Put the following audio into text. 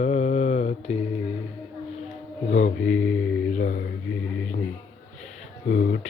রাতে গভীর রাগিনী।